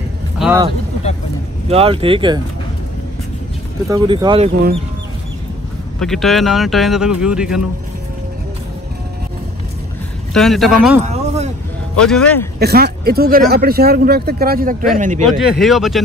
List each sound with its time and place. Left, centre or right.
0.4 s speech: centre
1.7 s speech: right
3.9 s speech: centre
5.9 s speech: centre
10.3 s speech: centre
11.1 s a sound: right
12.1 s speech: centre
12.5 s speech: right
15.2 s speech: centre